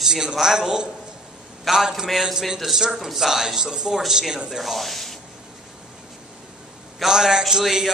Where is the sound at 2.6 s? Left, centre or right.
Centre.